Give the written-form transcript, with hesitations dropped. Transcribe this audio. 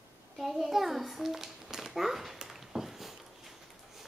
Da. Da.